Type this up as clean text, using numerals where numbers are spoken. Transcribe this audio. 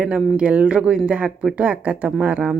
ನಮ್ಗೆಲ್ರಿಗೂ ಹಿಂದೆ ಹಾಕ್ಬಿಟ್ಟು ಅಕ್ಕ ತಮ್ಮ ಆರಾಮ್.